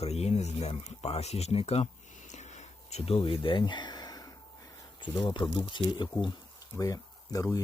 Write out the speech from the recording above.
України, з Днем Пасічника. Чудовий день, чудова продукція, яку ви даруєте.